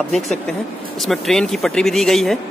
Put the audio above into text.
आप देख सकते हैं इसमें ट्रेन की पटरी भी दी गई है।